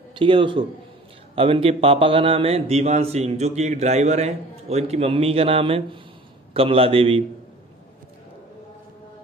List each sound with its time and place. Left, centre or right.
0.1 s a man's voice: right